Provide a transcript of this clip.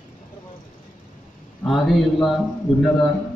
ആകെയുള്ള ഉന്നത